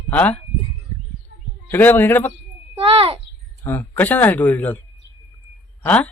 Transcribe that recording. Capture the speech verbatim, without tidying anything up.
हा, इकडे बघ, इकडे बघ. काय? हा, कशा झाली डोळे लाल? हा.